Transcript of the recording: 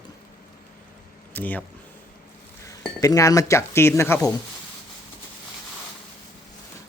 นี่ครับ เป็นงานมาจากจีนนะครับผม